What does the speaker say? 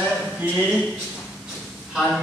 Ki.